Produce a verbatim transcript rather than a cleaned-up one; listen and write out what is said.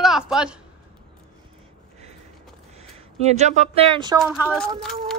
Off, bud. You gonna jump up there and show them how this... No, no.